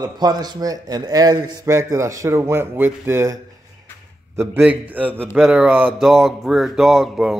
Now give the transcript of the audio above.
The punishment, and as expected, I should have went with the better dog rear dog bone.